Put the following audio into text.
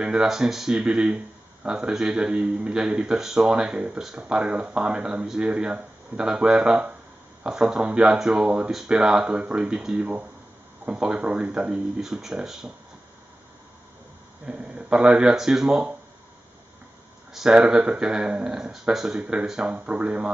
Renderà sensibili alla tragedia di migliaia di persone che per scappare dalla fame, dalla miseria e dalla guerra affrontano un viaggio disperato e proibitivo con poche probabilità di successo. Parlare di razzismo serve perché spesso si crede sia un problema.